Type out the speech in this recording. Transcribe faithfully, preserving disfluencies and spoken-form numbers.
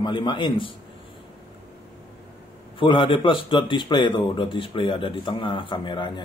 lima inch. Full H D plus dot display itu, dot display ada di tengah kameranya.